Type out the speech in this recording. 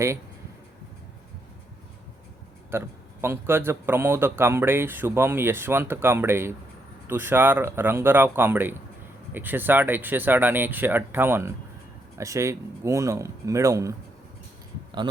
तर पंकज प्रमोद कांबळे, शुभम यशवंत कांबळे, तुषार रंगराव कांबळे 160, 160 आणि 158 असे गुण मिळवून.